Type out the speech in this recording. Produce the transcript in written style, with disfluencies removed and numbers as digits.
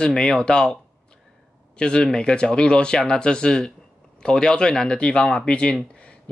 是没有到，就是每个角度都像，那这是头雕最难的地方嘛，毕竟。